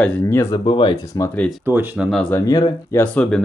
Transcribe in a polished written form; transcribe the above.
Не забывайте смотреть точно на замеры и особенно